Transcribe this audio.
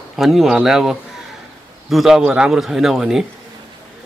अनि उहाँहरूलाई अब दुध अब राम्रो छैन भने।